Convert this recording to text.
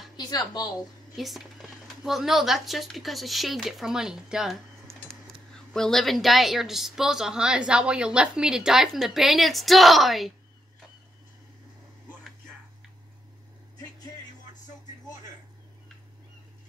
He's not bald. Yes. Well, no, that's just because I shaved it for money. Duh. We'll live and die at your disposal, huh? Is that why you left me to die from the bandits? Die! What a gap. Take care you aren't soaked in water.